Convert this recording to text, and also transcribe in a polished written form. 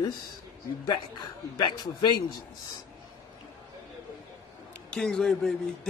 We back. We back for vengeance. Kingsway, baby.